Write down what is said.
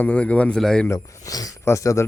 നിങ്ങൾക്ക് മനസ്സിലായിണ്ടാവും. ഫസ്റ്റത്തെ.